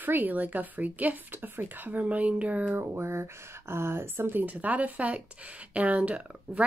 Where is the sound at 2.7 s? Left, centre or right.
Right.